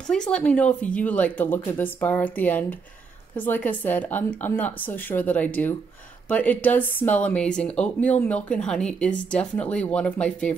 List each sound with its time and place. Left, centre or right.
0.1 s speech: centre